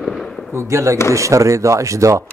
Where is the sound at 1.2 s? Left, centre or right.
Right.